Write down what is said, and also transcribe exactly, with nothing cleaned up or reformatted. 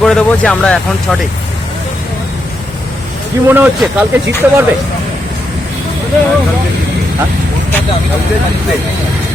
করে দেবো যে আমরা এখন সঠিক। কি মনে হচ্ছে, কালকে জিততে পারবে? হ্যাঁ?